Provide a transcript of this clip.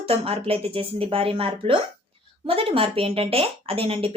మార్పులు అయితే చేసింది, భారీ మార్పులు. మొదటి మార్పు ఏంటంటే అదేనండి.